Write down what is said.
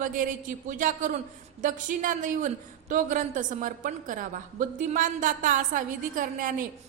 वगैरेची पूजा करून दक्षिणा देऊन तो ग्रंथ समर्पण करावा. बुद्धिमान दाता असा विधी करण्याने.